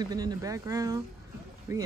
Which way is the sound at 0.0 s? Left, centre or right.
Centre.